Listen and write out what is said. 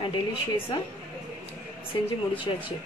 டெலிஷியஸாக செஞ்சு முடிச்சாச்சு.